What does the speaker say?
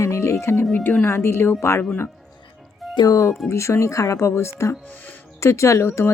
Channel, এখানে video না দিলেও পারবো না, তো ভীষণই খারাপ অবস্থা। তো চলো তোমার।